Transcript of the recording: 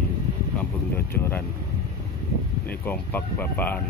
Kampung Jojoran. Ini kompak bapak.